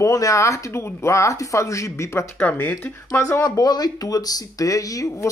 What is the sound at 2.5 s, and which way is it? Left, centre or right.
Speech, left.